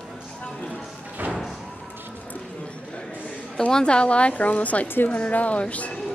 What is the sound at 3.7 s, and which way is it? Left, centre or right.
A woman's voice, centre.